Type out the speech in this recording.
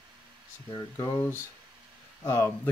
So there it goes. The